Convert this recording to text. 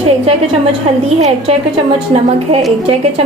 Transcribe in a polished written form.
1 चाय का चम्मच हल्दी है, 1 चाय का चम्मच नमक है, 1 चाय का